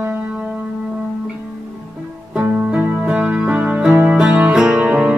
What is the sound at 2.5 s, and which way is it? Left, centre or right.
Music, centre.